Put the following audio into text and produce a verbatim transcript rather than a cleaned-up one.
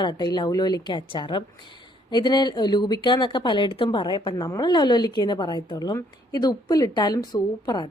കേട്ടോ ഈ ലൗലോലിക്ക അച്ചാർ. ഇതിനെ ലൂബിക്കാന്നൊക്കെ പലയിടത്തും പറയും, അപ്പം നമ്മൾ ലൗലോലിക്കയെന്ന് പറയത്തുള്ളൂ. ഇത് ഉപ്പിലിട്ടാലും സൂപ്പറാണ്.